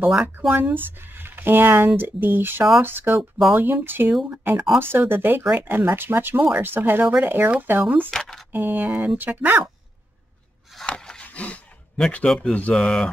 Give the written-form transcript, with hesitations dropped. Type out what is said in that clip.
Black ones, and the Shawscope Volume 2, and also the Vagrant, and much, much more. So head over to Arrow Films and check them out. Next up is